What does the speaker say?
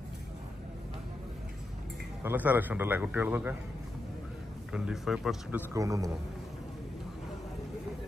നല്ല സെലക്ഷൻ ഉണ്ടല്ലേ കുട്ടികൾക്കൊക്കെ. 25% ഡിസ്കൗണ്ട് ഉണ്ടോ?